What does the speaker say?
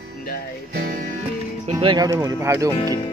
เพื่อนๆครับเดี๋ยวผมจะพาไปดูของกิน